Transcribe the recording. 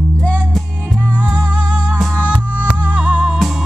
Let me down.